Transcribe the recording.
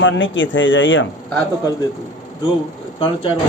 નક્કી થઈ જાય એમ. આ તો કરી દે તું જો 3-4.